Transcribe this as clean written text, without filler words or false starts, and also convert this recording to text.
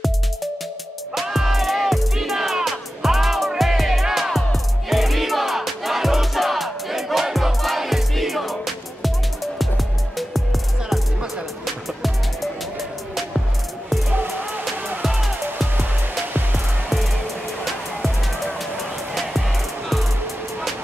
Palestina, aurrera! ¡Que viva la lucha del pueblo palestino! Más adelante, más adelante.